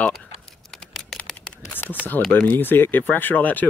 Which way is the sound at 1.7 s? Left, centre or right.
Left.